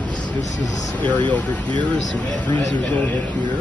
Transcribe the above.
This is area over here, some freezers over here.